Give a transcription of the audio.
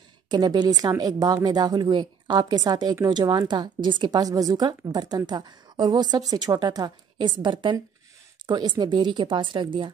कि नबी अलैहिस्सलाम एक बाग में दाखिल हुए। आपके साथ एक नौजवान था जिसके पास वज़ू का बर्तन था और वो सबसे छोटा था। इस बर्तन को इसने बेरी के पास रख दिया।